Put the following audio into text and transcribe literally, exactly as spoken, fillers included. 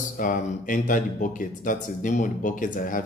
Um, enter the bucket. That's the name of the bucket I have.